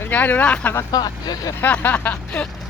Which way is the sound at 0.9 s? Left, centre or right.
Left.